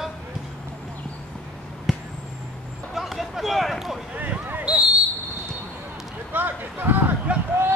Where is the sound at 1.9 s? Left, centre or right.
Centre.